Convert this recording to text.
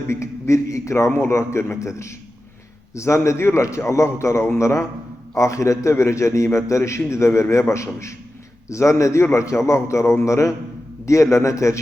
Bir ikramı olarak görmektedir. Zannediyorlar ki Allahu Teala onlara ahirette vereceği nimetleri şimdi de vermeye başlamış. Zannediyorlar ki Allahu Teala onları diğerlerine tercih